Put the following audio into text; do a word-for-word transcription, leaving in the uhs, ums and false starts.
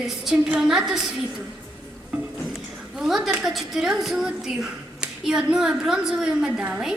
З чемпіонату світу. Володарка чотирьох золотих і одної бронзової медалей.